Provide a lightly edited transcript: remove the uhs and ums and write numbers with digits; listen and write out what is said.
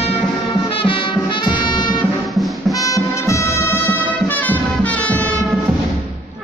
(no speech)